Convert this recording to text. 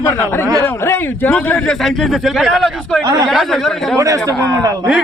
నువ్వు క్లియర్ చేసి ఆయన క్లియర్ చేసి జనాల్లో చూసుకో. ఓటేస్తే.